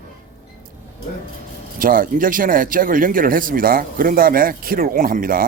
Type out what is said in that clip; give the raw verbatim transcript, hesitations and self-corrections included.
자, 인젝션에 잭을 연결을 했습니다. 그런 다음에 키를 on합니다.